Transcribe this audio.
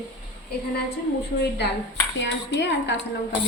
এখানে আছে মুসুরির ডাল, পেঁয়াজ দিয়ে আর কাঁচা লঙ্কা দিয়ে।